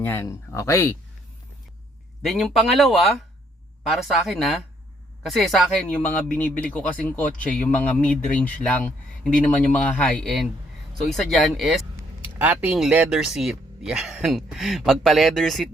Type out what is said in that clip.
Yan. Okay. Then yung pangalawa, para sa akin ha, kasi sa akin yung mga binibili ko kasing kotse, yung mga mid-range lang, hindi naman yung mga high-end. So isa dyan is ating leather seat. Yan. Magpa-leather seat.